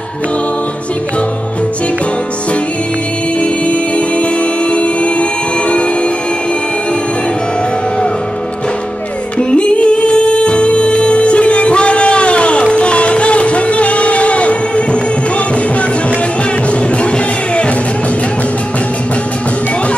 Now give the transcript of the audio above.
恭喜恭喜恭喜！你新年快乐，马到成功，恭喜发财，万事如意。恭。